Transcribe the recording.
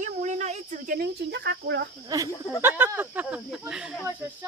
Mus li no ib txwm ces nws tsis nco qab kuv los.